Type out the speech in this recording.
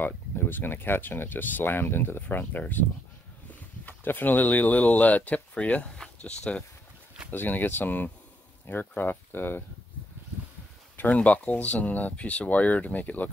Thought it was going to catch, and it just slammed into the front there. So definitely a little tip for you. Just I was going to get some aircraft turnbuckles and a piece of wire to make it look